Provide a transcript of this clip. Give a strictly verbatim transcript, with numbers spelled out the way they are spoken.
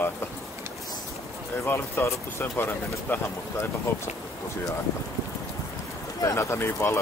Että ei valmistauduttu sen paremmin nyt tähän, mutta eipä hoksattu tosiaan, että, että ei näitä niin.